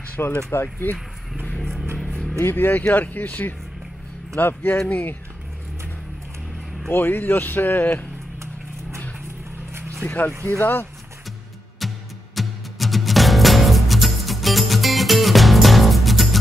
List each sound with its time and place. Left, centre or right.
0.5 s speech: left
1.6 s a sound: centre
2.0 s vehicle: centre
2.4 s speech: left
4.7 s speech: left
6.9 s speech: left
10.0 s speech: left
11.8 s music: centre